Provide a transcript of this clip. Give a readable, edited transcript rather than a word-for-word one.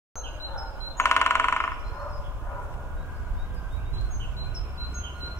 (no speech)